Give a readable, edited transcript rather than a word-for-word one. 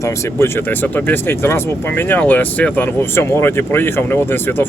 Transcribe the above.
Там всі бичитесь. От об'ясніть, раз ви поміняли, а света во всьому городі проїхав, не один світофор.